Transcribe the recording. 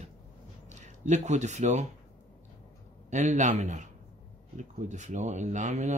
Liquid flow in laminar، liquid flow in laminar.